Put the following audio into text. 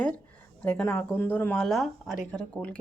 আর এখানে আকন্দর মালা, আর এখানে কলকে।